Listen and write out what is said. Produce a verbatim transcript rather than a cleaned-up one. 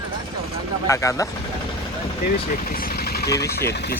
हा कांदा? तेवीसशे एकतीस. तेवीसशे एकतीस.